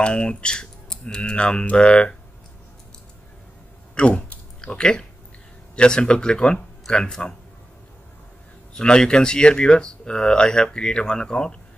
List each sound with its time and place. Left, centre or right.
0.0 s speech: left
3.9 s speech: centre
8.7 s speech: centre